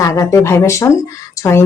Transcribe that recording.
আগাতে ভাইব্রেশন 6।